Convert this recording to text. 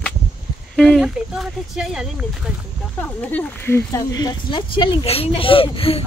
Bị tôi thấy chia nhà lên mình cần cho không nữa. Chẳng chỉ lấy chia lên cái này.